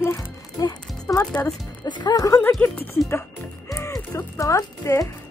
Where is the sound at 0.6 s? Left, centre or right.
Left.